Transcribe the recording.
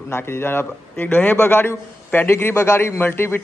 નાખી દીધા. એક દહીં બગાડ્યું, પેડિગ્રી બગાડી, મલ્ટી.